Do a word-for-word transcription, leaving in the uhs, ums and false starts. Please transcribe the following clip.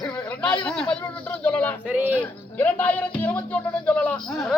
இரண்டாயிரத்தி பதினொன்று சொல்லலாம். சரி. இரண்டாயிரத்தி இருபத்தி ஒன்னு சொல்லலாம்.